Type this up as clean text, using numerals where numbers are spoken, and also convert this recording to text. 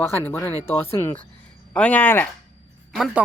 ว่าคันนี้บ่ทันได้ต่อ ซึ่งเอาง่ายๆแหละ มันต้อง